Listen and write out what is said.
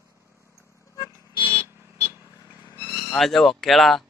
આ જુઓ કેળા.